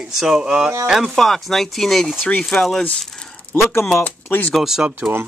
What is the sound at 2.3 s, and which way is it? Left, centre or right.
Speech, left.